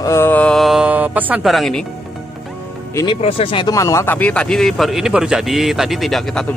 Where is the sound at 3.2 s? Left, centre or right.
Left.